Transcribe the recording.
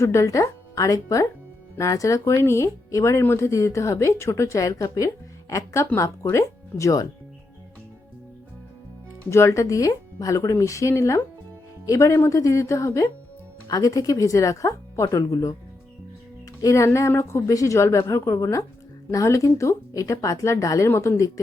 ডালটা আরেকবার নাড়াচাড়া করে নিয়ে এবার এর মধ্যে দিয়ে দিতে হবে ছোট চায়ের কাপের 1 কাপ মাপ করে জল। জলটা দিয়ে ভালো করে মিশিয়ে নিলাম। এবার এর মধ্যে দিয়ে দিতে হবে আগে থেকে ভেজে রাখা পটলগুলো। এই রান্নায় আমরা খুব বেশি জল ব্যবহার করব না, নাহলে কিন্তু এটা পাতলা ডালের মতন দেখতে।